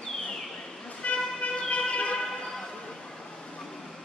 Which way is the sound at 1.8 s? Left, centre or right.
Left.